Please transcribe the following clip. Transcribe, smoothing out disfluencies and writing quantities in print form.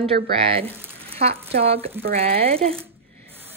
Wonder Bread, hot dog bread.